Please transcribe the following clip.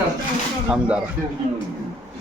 थांब जरा.